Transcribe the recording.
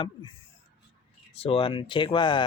ส่วนเช็คว่า